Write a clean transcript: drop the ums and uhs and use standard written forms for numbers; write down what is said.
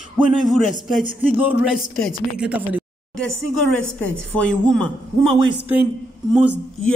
Wey no even respect, single respect wey e get am for the get single respect for a woman, woman wey spend most years.